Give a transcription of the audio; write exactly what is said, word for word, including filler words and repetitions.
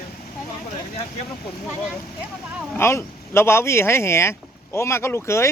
เอาเราวาวี่ให้แหโอ้มาก็ลูกเขย.